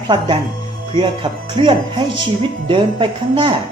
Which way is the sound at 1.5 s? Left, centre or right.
Right.